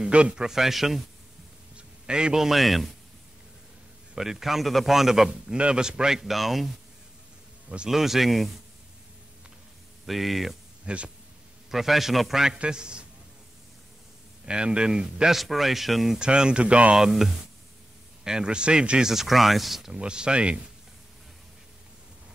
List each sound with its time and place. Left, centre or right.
0.0 s a man's voice: centre
0.5 s a man's voice: centre
1.8 s a man's voice: centre
4.1 s a man's voice: centre
7.9 s a man's voice: centre
10.0 s a man's voice: centre
10.9 s speech: centre
11.7 s a man's voice: centre
14.4 s speech: centre
15.3 s a man's voice: centre
16.2 s speech: centre
17.0 s speech: centre